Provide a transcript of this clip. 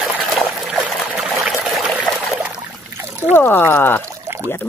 Wah, lihat.